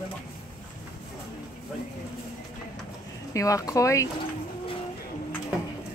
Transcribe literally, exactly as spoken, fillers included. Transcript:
Ni wa koi.